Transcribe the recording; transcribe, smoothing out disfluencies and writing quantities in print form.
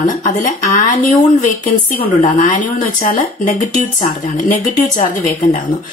അതിൽ anion vacancy കൊണ്ടുണ്ടാകുന്ന, anion എന്ന് വെച്ചാൽ നെഗറ്റീവ് ചാർജ് ആണ്, negative charge vacant ആകുന്നു.